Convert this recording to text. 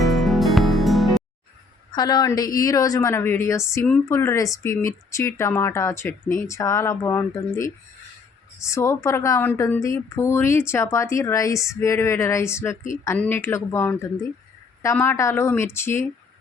Hello అండి, ఈరోజు మన video simple recipe మిర్చి టమాటా చట్నీ. చాలా బాగుంటుంది, సూపర్గా ఉంటుంది. పూరి, చపాతీ, రైస్, వేడివేడి రైస్లోకి అన్నిట్లోకి బాగుంటుంది. టమాటాలు, మిర్చి.